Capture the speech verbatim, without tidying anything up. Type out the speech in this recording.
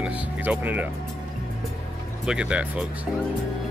He's opening it up. Look at that, folks.